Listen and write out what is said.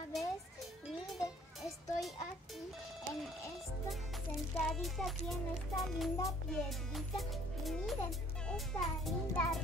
Vez, miren, estoy aquí en esta sentadita aquí en esta linda piedrita y miren esta linda.